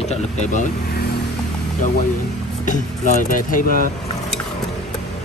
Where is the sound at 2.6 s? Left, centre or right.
Left.